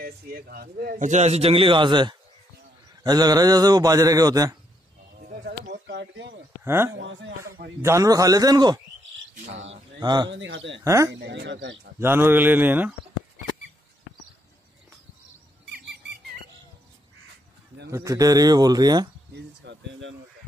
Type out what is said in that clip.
अच्छा, ऐसी जंगली घास है, ऐसा लग रहा है जैसे वो बाजरे के होते हैं। हैं? जानवर खा लेते हैं इनको? हाँ। हैं? जानवर के लिए नहीं है ना। टिटेरी भी बोल रही है।